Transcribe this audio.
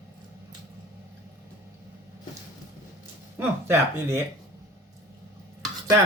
โอ้แซ่บอีหลี